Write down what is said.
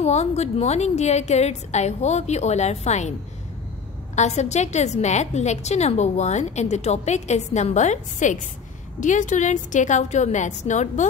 Warm good morning, dear kids. I hope you all are fine. Our subject is math, lecture number 1, and the topic is number 6. Dear students, take out your maths notebook.